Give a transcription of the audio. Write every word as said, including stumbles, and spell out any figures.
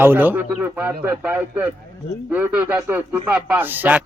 धावलो. मारतो पायकेट, चेंडू जातो सीमा पार. शॉट.